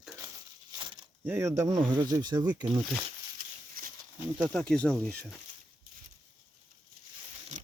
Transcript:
Я його давно грозився викинути. Ну, та так і залишив.